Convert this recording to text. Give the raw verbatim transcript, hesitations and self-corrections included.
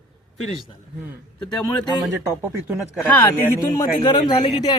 Finish झालं. तर त्यामुळे ते म्हणजे टॉपअप इथूनच करायचं. हा, ते इथून मग ते गरम झालं की ते.